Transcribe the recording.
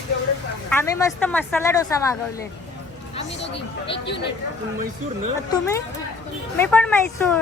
आम्ही मस्त मसाला डोसा मागवले. आम्ही दोघी एक युनिट. मैसूर ना? तुम्ही? मी पण मैसूर.